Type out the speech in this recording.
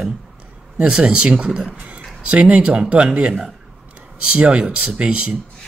那是很辛苦的。所以那种锻炼呢，需要有慈悲心。